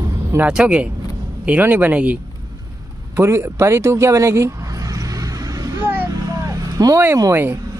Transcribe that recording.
नाचोगे? Hero नहीं बनेगी। पूर्वी परी तू क्या बनेगी? मोए मोए।